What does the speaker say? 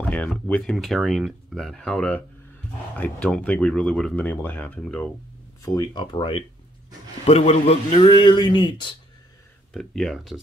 And with him carrying that howdah, I don't think we really would have been able to have him go fully upright. But it would have looked really neat. But yeah, just